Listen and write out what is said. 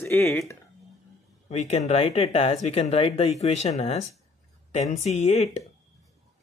8, we can write it as, we can write the equation as 10C8.